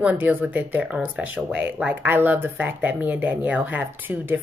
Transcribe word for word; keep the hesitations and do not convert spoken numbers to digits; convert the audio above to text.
Deals with it their own special way. Like, I love the fact that me and Danielle have two different